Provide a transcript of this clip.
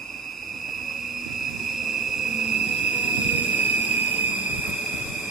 (no speech)